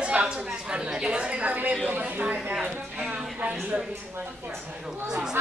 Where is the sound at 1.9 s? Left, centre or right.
Right.